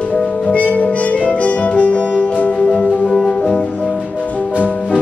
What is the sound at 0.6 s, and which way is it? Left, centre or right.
Music, left.